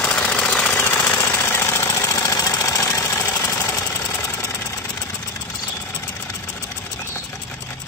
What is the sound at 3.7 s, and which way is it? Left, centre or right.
Engine knocking, left.